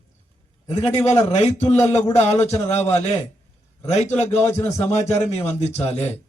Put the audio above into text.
ఎందుకంటే ఇవాళ రైతులలో కూడా ఆలోచన రావాలి, రైతులకు కావాల్సిన సమాచారం మేము అందించాలి.